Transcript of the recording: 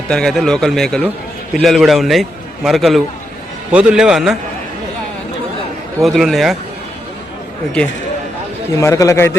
మొత్తానికైతే లోకల్ మేకలు, పిల్లలు కూడా ఉన్నాయి. మరకలు పోతులు లేవా అన్న? పోతులు ఉన్నాయా? ఓకే. ఈ మరకలకైతే.